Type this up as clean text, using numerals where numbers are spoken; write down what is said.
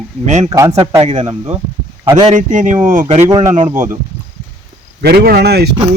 Main concept ಆಗಿದೆ ನಮ್ಮದು. ಅದೇ ರೀತಿ ನೀವು ಗರಿಗಳನ್ನ ನೋಡ್ಬೋದು. ಗರಿಗಳು ಅಣ್ಣ, ಇಷ್ಟು.